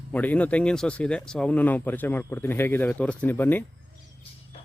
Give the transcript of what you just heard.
ನೋಡಿ, ಇನ್ನು ತೆಂಗಿನ ಸೊಸಿ ಇದೆ. ಸೊ ಅವನ್ನು ನಾವು ಪರಿಚಯ ಮಾಡಿಕೊಡ್ತೀನಿ, ಹೇಗಿದ್ದಾವೆ ತೋರಿಸ್ತೀನಿ ಬನ್ನಿ.